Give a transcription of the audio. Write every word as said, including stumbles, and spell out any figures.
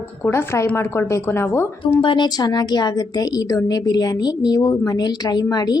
ಕೂಡ ಫ್ರೈ ಮಾಡ್ಕೊಳ್ಬೇಕು ನಾವು. ತುಂಬಾನೇ ಚೆನ್ನಾಗಿ ಆಗುತ್ತೆ ಈ ದೊನ್ನೆ ಬಿರಿಯಾನಿ. ನೀವು ಮನೇಲಿ ಟ್ರೈ ಮಾಡಿ.